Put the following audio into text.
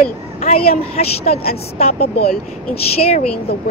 I am #unstoppable in sharing the word.